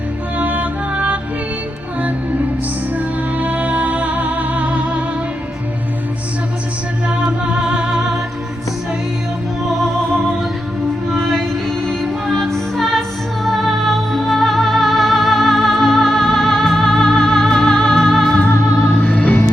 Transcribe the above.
Ang aking panluksa. Sa pasasalamat sa iyo ay di magsasawa.